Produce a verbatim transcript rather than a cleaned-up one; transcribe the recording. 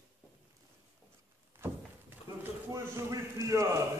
Да какой же вы пьяный!